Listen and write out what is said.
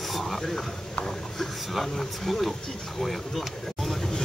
諏訪、松本、名古屋。